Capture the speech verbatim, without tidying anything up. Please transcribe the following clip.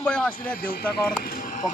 বয়স আছিলে দেউতাকৰ।